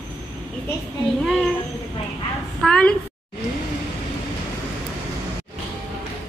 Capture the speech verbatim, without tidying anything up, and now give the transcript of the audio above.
Is this the Yeah. going to buy a house? Ah, looks.